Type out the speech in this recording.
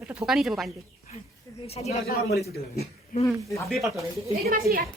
একটা থোকা নিয়ে যাবো বাড়িতে।